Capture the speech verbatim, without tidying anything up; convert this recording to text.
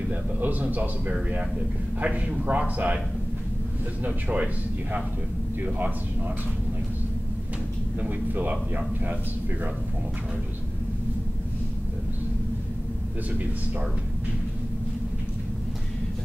That, but ozone's also very reactive. Hydrogen peroxide, there's no choice. You have to do oxygen-oxygen links. Then we fill out the octets, figure out the formal charges. This, this would be the start. And